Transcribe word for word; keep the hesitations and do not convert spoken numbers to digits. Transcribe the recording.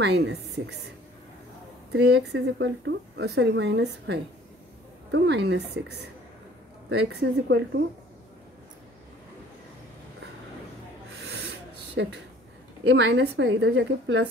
Minus six. Three x is equal to sorry minus five तो minus six, तो x is equal to shit ये minus five इधर जाके plus.